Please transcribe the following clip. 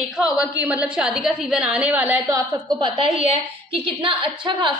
देखा होगा कि मतलब शादी का सीजन आने वाला है, तो आप सबको पता ही है कि कितना अच्छा खासा।